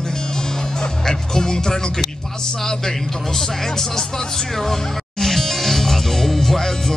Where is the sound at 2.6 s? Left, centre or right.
Centre.